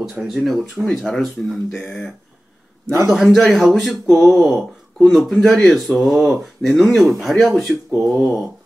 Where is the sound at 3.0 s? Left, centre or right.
Centre.